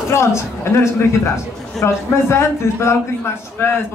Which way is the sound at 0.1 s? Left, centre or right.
Left.